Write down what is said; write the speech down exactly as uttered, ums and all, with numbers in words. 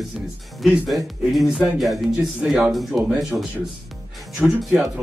Biz de elimizden geldiğince size yardımcı olmaya çalışırız. Çocuk tiyatro.